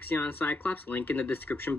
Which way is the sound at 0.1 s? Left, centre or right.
Left.